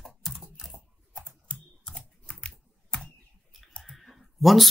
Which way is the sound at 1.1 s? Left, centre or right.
Centre.